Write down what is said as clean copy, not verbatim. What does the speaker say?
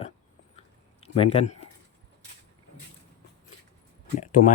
เหมือนกัน เนี่ยตัวไม้